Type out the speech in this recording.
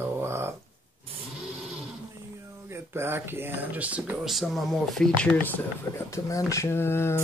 I'll get back and just to go some more features that I forgot to mention.